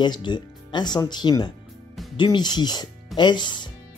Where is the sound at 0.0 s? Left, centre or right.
Centre.